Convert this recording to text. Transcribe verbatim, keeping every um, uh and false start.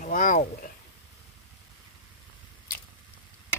Wow.